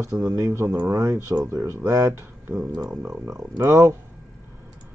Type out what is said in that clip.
And the names on the right, so there's that. No, no, no, no.